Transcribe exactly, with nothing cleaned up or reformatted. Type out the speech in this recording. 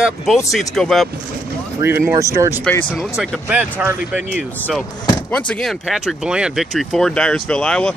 Up, both seats go up for even more storage space, and it looks like the bed's hardly been used. So once again, Patrick Valant, Victory Ford, Dyersville, Iowa.